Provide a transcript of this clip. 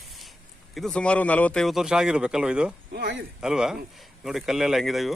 ಇದು ಸುಮಾರು 40-50 ವರ್ಷ ಆಗಿರ್ಬೇಕಲ್ವ ಇದು? ಆಗಿದೆ. ಅಲ್ವಾ? ನೋಡಿ, ಕಲ್ಲೆಲ್ಲ ಹೆಂಗಿದೆ ಇವು.